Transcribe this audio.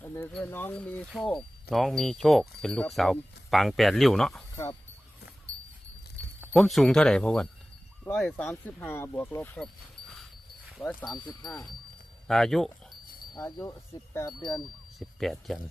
อันนี้คือน้องมีโชค น้องมีโชคเป็นลูกสาวปางแปดริ้วเนาะ ครับ ผมสูงเท่าไหร่พ่ออ้วน 135บวกลบครับ135 อายุ อายุ18 เดือน 18เดือน